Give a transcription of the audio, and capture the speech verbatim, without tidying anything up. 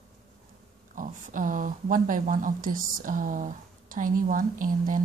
of uh, one by one of this uh, tiny one, and then.